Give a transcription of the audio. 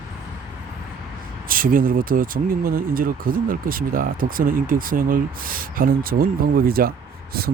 주변으로부터 존경받는 인재로 거듭날 것입니다. 독서는 인격 소양을 하는 좋은 방법이자.